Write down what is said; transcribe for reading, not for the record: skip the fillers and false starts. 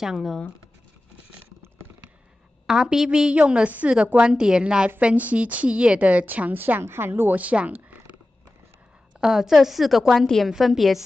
呢？ RBV 用了四个观点来分析企业的强项和弱项。这四个观点分别。